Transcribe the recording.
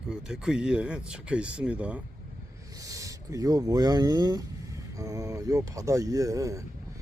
그 데크 위에 적혀 있습니다. 요 모양이 요 바다 위에.